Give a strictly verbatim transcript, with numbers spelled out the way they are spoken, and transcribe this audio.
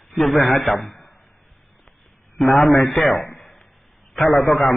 อย่าไปหาจับ น้ำในแก้ว ถ้าเราต้องการ